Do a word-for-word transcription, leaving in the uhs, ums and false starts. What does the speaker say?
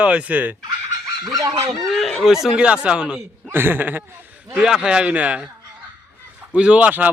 হয়েছে ওই সঙ্গী আছে এখনো, তুই আশায় হবি না, ওই যে ও আশা।